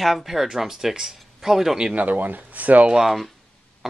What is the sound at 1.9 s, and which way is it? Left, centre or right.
Speech, right.